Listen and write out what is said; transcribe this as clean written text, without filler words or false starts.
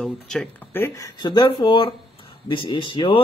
Check. Okay? So therefore, this is your